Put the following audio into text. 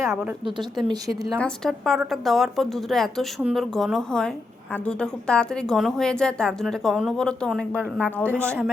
আবার দুধের সাথে মিশিয়ে দিলাম। কাস্টার্ড পাউডারটা দেওয়ার পর দুধটা এত সুন্দর ঘন হয়, আর দুধটা খুব তাড়াতাড়ি ঘন হয়ে যায়, তার জন্য এটাকে অনবরত অনেকবার নাড়তে হয়।